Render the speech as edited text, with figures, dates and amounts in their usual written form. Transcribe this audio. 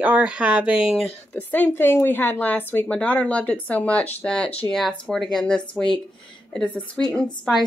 Are having the same thing we had last week. My daughter loved it so much that she asked for it again this week. It is a sweet and spicy.